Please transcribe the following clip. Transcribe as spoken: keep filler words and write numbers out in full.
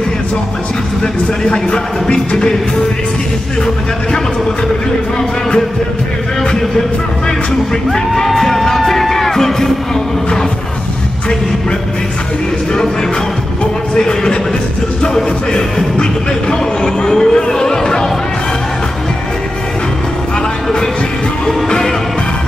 Hands off my cheeks and let me study how you ride the beat today. Skinny slim when I got the camera to whatever you two, three, could you take a deep breath and exhale? Yes, girl, play one, one, tell. You never listen to the story to tell. We can make whole. I like the way she moves.